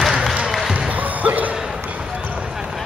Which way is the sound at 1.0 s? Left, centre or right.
Right.